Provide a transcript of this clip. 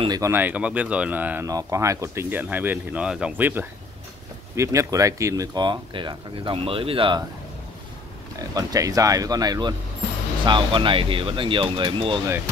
Thì con này các bác biết rồi là nó có hai cột tĩnh điện hai bên thì nó là dòng VIP rồi. VIP nhất của Daikin mới có, kể cả các cái dòng mới bây giờ. Đấy, còn chạy dài với con này luôn. Sao con này thì vẫn là nhiều người mua người.